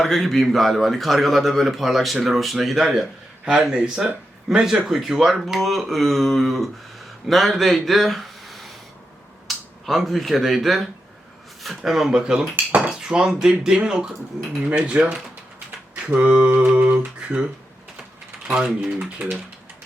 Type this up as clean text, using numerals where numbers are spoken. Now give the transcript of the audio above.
Karga gibiyim galiba. Hani kargalarda böyle parlak şeyler hoşuna gider ya. Her neyse. Meca kökü var. Bu neredeydi? Hangi ülkedeydi? Hemen bakalım. Şu an demin o Meca kökü hangi ülkede?